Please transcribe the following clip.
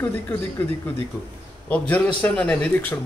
દીકુ દીકુ દીકુ દીકુ, observation અને નિરીક્ષણ.